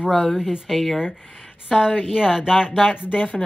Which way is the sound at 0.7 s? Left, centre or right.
Centre.